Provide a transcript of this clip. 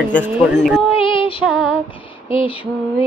Adjust করে নেবেন। বৈশাখ এসো।